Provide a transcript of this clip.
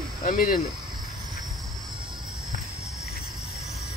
Miren.